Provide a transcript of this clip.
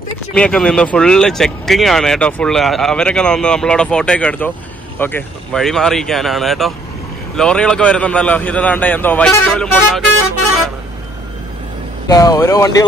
ഒക്കെ നിന്ന് full checking ആണ് കേട്ടോ. ഫുള്ള് അവരൊക്കെ വന്ന് നമ്മളവിടെ ഫോട്ടോ ഒക്കെ എടുത്തു. ഓക്കെ, വഴി മാറിയിരിക്കാനാണ് കേട്ടോ. ലോറികളൊക്കെ വരുന്നുണ്ടല്ലോ. ഇത് താണ്ടെ എന്തോ വൈക്കോലും ഉണ്ടാക്കുന്നതാണ്. ഓരോ വണ്ടികൾ.